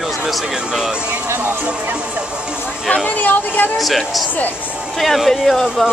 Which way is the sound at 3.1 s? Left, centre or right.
Left.